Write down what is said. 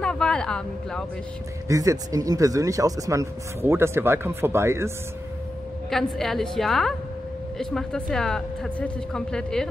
Wahlabend, glaube ich. Wie sieht es jetzt in Ihnen persönlich aus? Ist man froh, dass der Wahlkampf vorbei ist? Ganz ehrlich, ja. Ich mache das ja tatsächlich komplett ehrenamtlich.